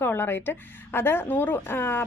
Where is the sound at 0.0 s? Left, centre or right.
Left.